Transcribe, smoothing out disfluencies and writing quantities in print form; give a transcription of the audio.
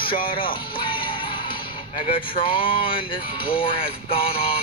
Shut up. Megatron, this war has gone on.